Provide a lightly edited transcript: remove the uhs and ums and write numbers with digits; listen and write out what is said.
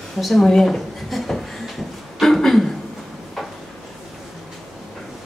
No sé muy bien.